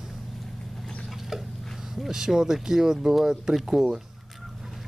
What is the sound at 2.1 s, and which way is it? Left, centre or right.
Speech, centre.